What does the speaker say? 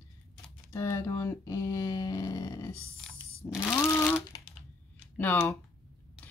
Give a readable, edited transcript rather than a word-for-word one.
That one is not. No.